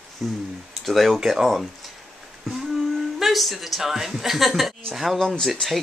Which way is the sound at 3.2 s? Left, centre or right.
Centre.